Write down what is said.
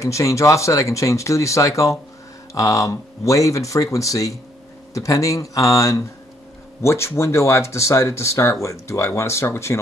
Can change offset, I can change duty cycle, wave and frequency, depending on which window I've decided to start with. Do I want to start with channel